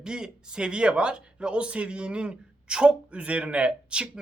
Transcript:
Bir seviye var ve o seviyenin çok üzerine çıkmıyor.